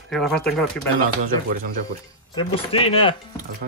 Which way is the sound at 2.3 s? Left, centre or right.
Centre.